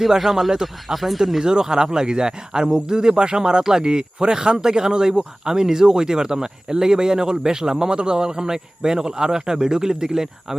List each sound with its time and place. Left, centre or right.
0.0 s speech: centre
1.5 s speech: centre